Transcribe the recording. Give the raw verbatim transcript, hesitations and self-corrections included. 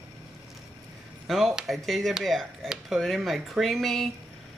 No, I take it back. I put in my creamy.